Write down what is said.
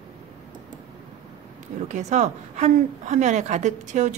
이렇게 해서 한 화면에 가득 채워주.